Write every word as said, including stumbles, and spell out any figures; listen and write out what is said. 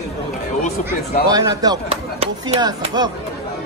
É osso pesado. Vai, Renatão. Confiança, vamos.